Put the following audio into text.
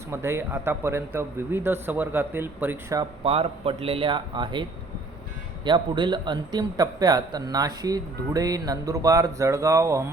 मध्ये आतापर्यंत विविध संवर्गातील परीक्षा पार पडलेल्या आहेत. यापुढील अंतिम टप्प्यात नाशिक, धुळे, नंदुरबार, जळगाव,